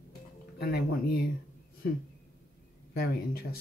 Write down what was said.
And they want you. Very interesting.